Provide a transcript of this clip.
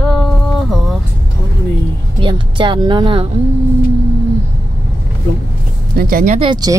Hồ Viêng Chăn nó nè. Nó chả nhớ thế chế.